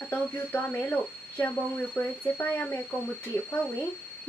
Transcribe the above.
အသုံးပြုသွားမယ်လို့ရန်ပုံငွေပွဲကျင်းပရမယ့်ကော်မတီအဖွဲ့ဝင်။